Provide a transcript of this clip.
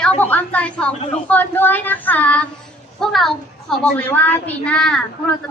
อ้อมอกอ้อมใจของทุกคนด้วยนะคะ พวกเราขอบอกเลยว่าปีหน้าพวกเราจะ